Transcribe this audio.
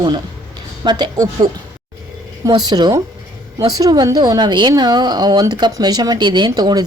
ಮತ್ತು ಉಪ್ಪು, ಮೊಸರು. ಮೊಸರು ಬಂದು ನಾವು ಏನು 1 ಕಪ್ ಮೆಷರ್ಮೆಂಟ್ ಇದೇನು ತೊಗೊಂಡಿದ್ದೀವಿ.